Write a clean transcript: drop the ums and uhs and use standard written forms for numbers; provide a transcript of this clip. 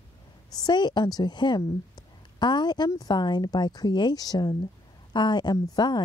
Say unto him, I am thine by creation, I am thine.